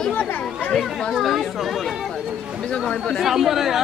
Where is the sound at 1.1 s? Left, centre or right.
Centre.